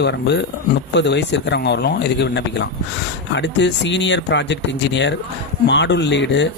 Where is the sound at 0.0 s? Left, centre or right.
Left.